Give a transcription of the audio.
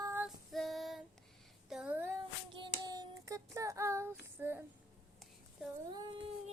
Olsun. Doğum günün kutlu olsun. Doğum.